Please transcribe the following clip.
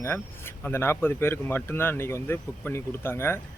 அந்த 40 பேருக்கு மட்டும்தான் இன்றைக்கி வந்து புக் பண்ணி கொடுத்தாங்க.